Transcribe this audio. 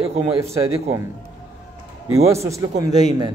وإفسادكم، بيوسوس لكم دايما.